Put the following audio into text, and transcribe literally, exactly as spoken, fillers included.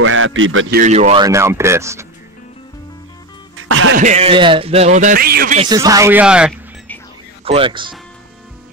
Happy, but here you are, and now I'm pissed. Yeah, that, well, that's, that's just how we are. Flex.